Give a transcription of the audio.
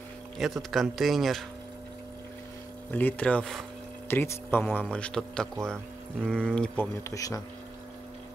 Этот контейнер литров 30, по-моему, или что-то такое. Не помню точно.